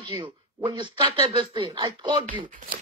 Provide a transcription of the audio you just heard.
You when you started this thing. I called you.